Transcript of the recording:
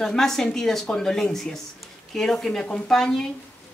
Las más sentidas condolencias. Quiero que me acompañe.